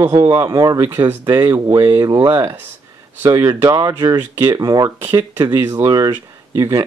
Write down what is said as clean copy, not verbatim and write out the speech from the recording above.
A whole lot more because they weigh less. So your dodgers get more kick to these lures. You can